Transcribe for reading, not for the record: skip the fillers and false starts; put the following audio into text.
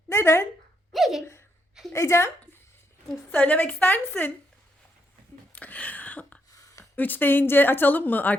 Neden? Neden? Ecem, söylemek ister misin? 3 deyince açalım mı?